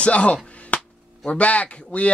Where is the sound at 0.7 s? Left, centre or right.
Left.